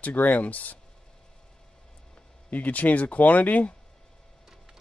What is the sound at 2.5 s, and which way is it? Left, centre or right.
Speech, left.